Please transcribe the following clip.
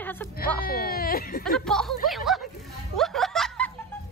It has a butthole. It has a butthole. Wait, look!